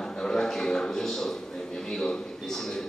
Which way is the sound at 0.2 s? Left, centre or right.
Centre.